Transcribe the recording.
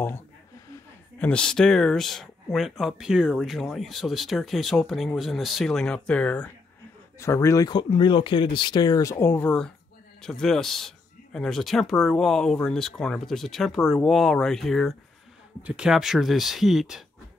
And the stairs went up here originally. So the staircase opening was in the ceiling up there. So I relocated the stairs over to this. And there's a temporary wall over in this corner, but there's a temporary wall right here to capture this heat.